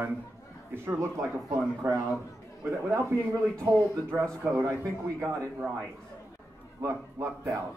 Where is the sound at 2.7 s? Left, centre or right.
Right.